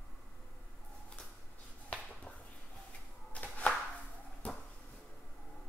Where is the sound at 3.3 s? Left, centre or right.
Centre.